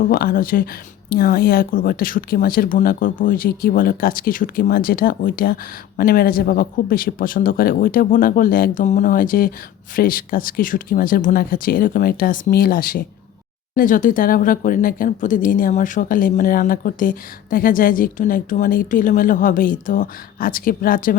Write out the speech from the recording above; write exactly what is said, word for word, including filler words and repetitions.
আর হচ্ছে ইয়া করবো, একটা শুটকি মাছের ভুনা করবো, ওই যে কী বলে কাচকি শুটকি মাছ যেটা, ওইটা মানে মেরাজের বাবা খুব বেশি পছন্দ করে। ওইটা ভুনা করলে একদম মনে হয় যে ফ্রেশ কাচকি শুটকি মাছের ভুনা খাচ্ছি, এরকম একটা স্মেল আসে। মানে যতই তাড়াহুড়া করি না কেন প্রতিদিনই আমার সকালে মানে রান্না করতে দেখা যায় যে একটু না একটু মানে একটু এলোমেলো হবেই। তো আজকে রাত্রে।